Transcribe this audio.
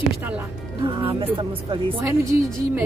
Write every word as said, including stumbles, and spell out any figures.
Está lá, dormindo. Ah, mas estamos felizes. Morrendo de, de medo.